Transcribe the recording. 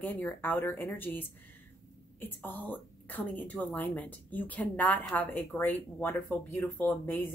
Again, your outer energies, it's all coming into alignment. You cannot have a great, wonderful, beautiful, amazing